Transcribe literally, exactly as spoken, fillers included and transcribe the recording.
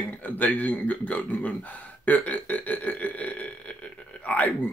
They didn't go to the moon. I.